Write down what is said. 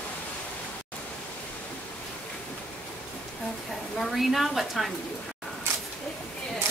Okay, Marina, what time do you have? It